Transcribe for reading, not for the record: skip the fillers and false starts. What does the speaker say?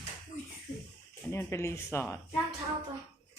อันนี้มันเป็นรีสอร์ท ล้างเท้าไป